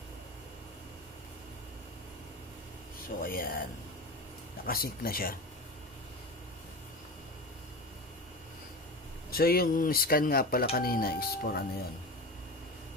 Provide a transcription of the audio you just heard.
So, ayan. Nakasync na siya. So, yung scan nga pala kanina is for ano yun.